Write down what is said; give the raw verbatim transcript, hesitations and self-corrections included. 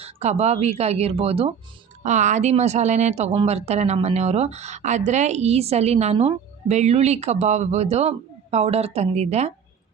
ಕಬಾಬಿಗಾಗಿರ್ಬೋದು, ಆದಿ ಮಸಾಲೆನೇ ತೊಗೊಂಬರ್ತಾರೆ ನಮ್ಮ ಮನೆಯವರು. ಆದರೆ ಈ ಸಲ ನಾನು ಬೆಳ್ಳುಳ್ಳಿ ಕಬಾಬದು ಪೌಡರ್ ತಂದಿದ್ದೆ.